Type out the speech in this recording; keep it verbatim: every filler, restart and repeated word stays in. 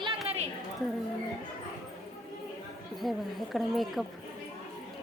तर हे बघा, इकडं मेकअप.